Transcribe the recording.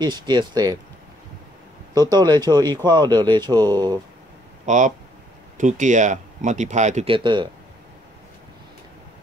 Each gear state. Total ratio equal the ratio of two gear multiply together.